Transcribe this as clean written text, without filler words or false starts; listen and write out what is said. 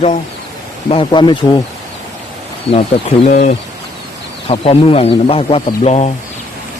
ဘၣ်ဟဲကွၢ်မ့ၢ်ဆိ, တချုးလၢ ဟးဖီမုၢ်ဘၣ်န့ၣ် နဘၣ်ဟဲကွၢ်တဘျီ.